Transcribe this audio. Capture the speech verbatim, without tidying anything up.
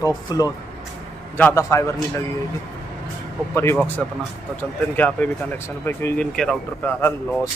Top floor, ज़्यादा fibre नहीं लगी हुई, ऊपर ही बॉक्स है अपना। तो चलते हैं इनके यहाँ पे भी कनेक्शन पे, क्योंकि इनके राउटर पे आ रहा है लॉस।